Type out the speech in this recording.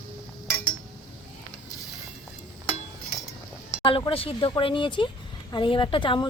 ভালো করে সিদ্ধ করে নিয়েছি। আর এইভাবে একটা চামচ।